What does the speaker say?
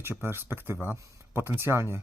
Perspektywa. Potencjalnie.